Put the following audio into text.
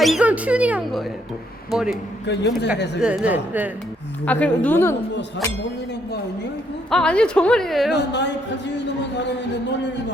이건 튜닝한 거예요. 머리. 그 염색해서 네. 아, 그리고 눈은 뭐 사람 놀리는 거 아니야 이거? 아, 아니요, 정말이에요. 나 나이 80이 넘은 사람인데 놀리는 거.